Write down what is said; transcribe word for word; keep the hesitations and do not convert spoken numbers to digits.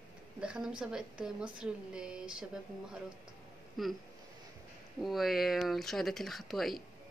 دخلنا مسابقة مصر للشباب والمهارات. مم. والشهادات اللي خدتوها إيه؟